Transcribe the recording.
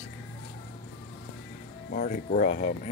Mardi Gras.